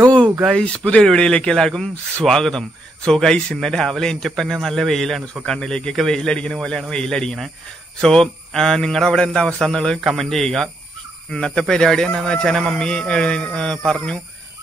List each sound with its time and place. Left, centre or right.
0.5 s speech: centre
5.2 s speech: centre
9.9 s speech: centre